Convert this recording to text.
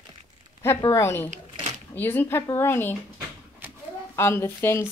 Pepperoni. I'm using pepperoni on the thin